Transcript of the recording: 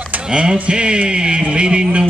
Okay, leading the